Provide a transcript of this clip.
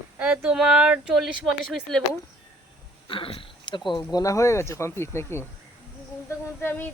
তোমার 40-50 পিস লেবু। তা গোনা হয়ে গেছে কমপ্লিট নাকি? গুনতে গুনতে আমি।